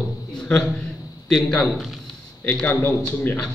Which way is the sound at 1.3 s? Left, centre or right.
Centre.